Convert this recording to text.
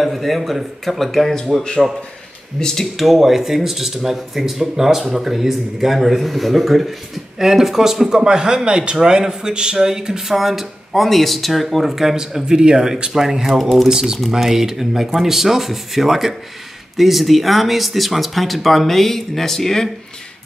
Over there, we've got a couple of Games Workshop mystic doorway things just to make things look nice. We're not going to use them in the game or anything, but they look good. And of course, we've got my homemade terrain, of which you can find on the Esoteric Order of Gamers a video explaining how all this is made, and make one yourself if you feel like it. These are the armies. This one's painted by me, Nassier.